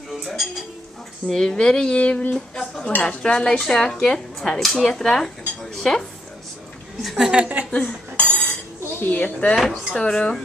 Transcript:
Nu är det jul och här står alla i köket. Här är Petra, chef. Peter står och